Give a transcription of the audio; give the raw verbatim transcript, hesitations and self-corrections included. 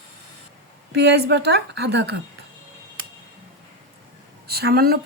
পেঁয়াজ বাটা আধা কাপ, সামান্য।